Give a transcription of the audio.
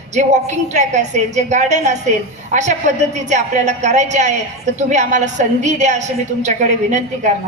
जे walking track असेल, जे गार्डन असेल, अशा पद्धतीचे आपल्याला करायचे आहे. तर तुम्ही आम्हाला संधी द्या अशी मी तुमच्याकडे विनंती करणार.